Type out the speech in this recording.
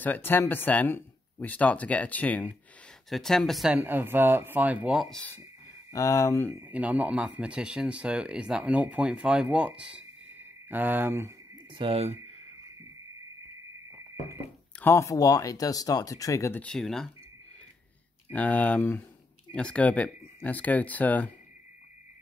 So at 10%, we start to get a tune. So 10% of 5 watts, you know, I'm not a mathematician, so is that 0.5 watts? So half a watt, it does start to trigger the tuner. Let's go a bit, let's go to